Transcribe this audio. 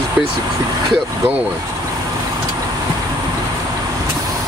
Basically kept going.